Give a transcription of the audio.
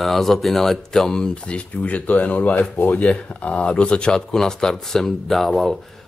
Za ty tam zjišťuju, že to NO2 je v pohodě a do začátku na start jsem dával.